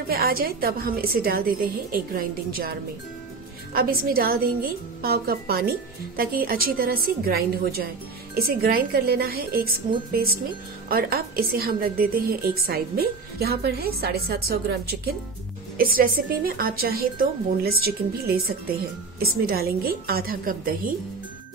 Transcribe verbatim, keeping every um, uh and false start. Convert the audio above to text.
पे आ जाए तब हम इसे डाल देते हैं एक ग्राइंडिंग जार में। अब इसमें डाल देंगे पाव कप पानी ताकि अच्छी तरह से ग्राइंड हो जाए। इसे ग्राइंड कर लेना है एक स्मूथ पेस्ट में और अब इसे हम रख देते हैं एक साइड में। यहाँ पर है साढ़े सात सौ ग्राम चिकन। इस रेसिपी में आप चाहे तो बोनलेस चिकन भी ले सकते हैं। इसमें डालेंगे आधा कप दही।